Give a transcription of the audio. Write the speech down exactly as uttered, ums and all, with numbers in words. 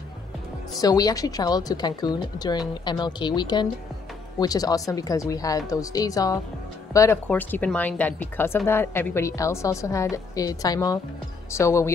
So we actually traveled to Cancun during M L K weekend, which is awesome because we had those days off. But of course, keep in mind that because of that, everybody else also had a time off. So when we